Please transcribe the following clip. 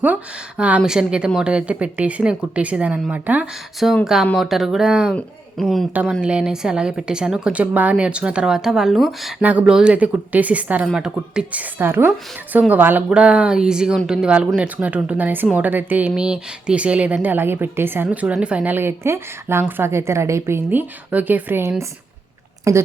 ఆ మిషన్కి అయితే మోటార్ అయితే పెట్టేసి నేను కుట్టేసేదాన్ని అనమాట. సో ఇంకా ఆ మోటార్ కూడా ఉంటామనిలే అనేసి అలాగే పెట్టేశాను. కొంచెం బాగా నేర్చుకున్న తర్వాత వాళ్ళు నాకు బ్లౌజులు అయితే కుట్టేసి ఇస్తారనమాట, కుట్టిచ్చిస్తారు. సో ఇంకా వాళ్ళకు కూడా ఈజీగా ఉంటుంది, వాళ్ళు కూడా నేర్చుకున్నట్టు ఉంటుంది అనేసి మోటార్ అయితే ఏమీ తీసేయలేదండి, అలాగే పెట్టేశాను. చూడండి, ఫైనల్గా అయితే లాంగ్ ఫ్రాక్ అయితే రెడీ అయిపోయింది. ఓకే ఫ్రెండ్స్, ఇది.